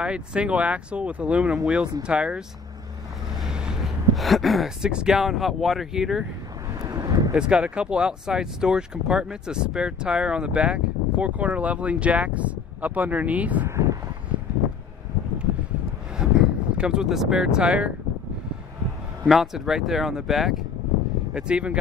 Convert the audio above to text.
Single axle with aluminum wheels and tires. 6-gallon hot water heater. It's got a couple outside storage compartments, a spare tire on the back, four corner leveling jacks up underneath. Comes with a spare tire mounted right there on the back. It's even got